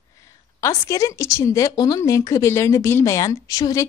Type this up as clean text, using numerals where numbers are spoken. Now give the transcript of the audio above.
Askerin içinde onun menkıbelerini bilmeyen, şöhret.